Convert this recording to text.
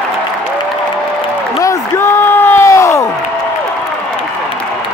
Let's go!